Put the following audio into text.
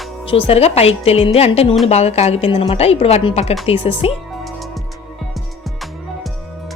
చూసారుగా పైకి తేలింది, అంటే నూనె బాగా కాగిపోయింది అనమాట. ఇప్పుడు వాటిని పక్కకు తీసేసి.